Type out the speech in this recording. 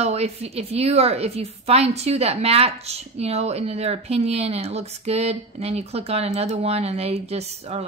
So if you find two that match, you know, in their opinion and it looks good, and then you click on another one and they just are